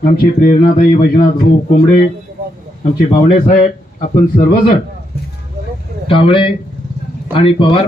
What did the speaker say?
आमचे प्रेरणादायी वैजनाथ भाऊ कोंबडे, आमचे बावणे साहेब, आपण सर्वजण कावळे आणि पवार.